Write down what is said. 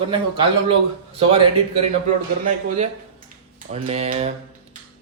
કરી નાખ્યો. કાલનો બ્લોગ સવારે એડિટ કરીને અપલોડ કરી નાખ્યો છે અને.